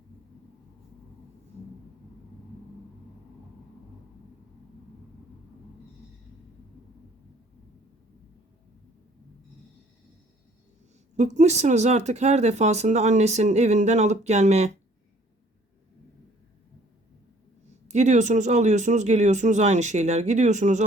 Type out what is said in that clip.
Bıkmışsınız artık her defasında annesinin evinden alıp gelmeye. Gidiyorsunuz, alıyorsunuz, geliyorsunuz, aynı şeyler. Gidiyorsunuz,